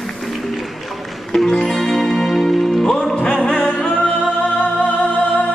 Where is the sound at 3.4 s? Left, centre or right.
Left.